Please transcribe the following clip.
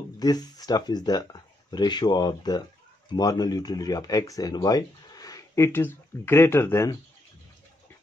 This stuff is the ratio of the marginal utility of X and Y. It is greater than.